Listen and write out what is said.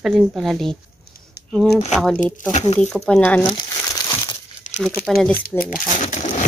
Pa din pala dito. Meron pa ako dito. Hindi ko pa na ano. Hindi ko pa na-display lahat.